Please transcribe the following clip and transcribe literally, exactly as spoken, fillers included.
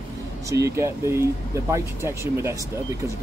So you get the, the bite detection with ESTA because of